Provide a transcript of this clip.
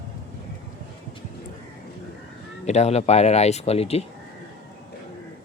এটা হলো পায়রার আইস কোয়ালিটি।